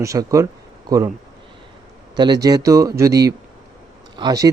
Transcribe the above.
স্বাক্ষর করুন। তাহলে যেহেতু যদি 80।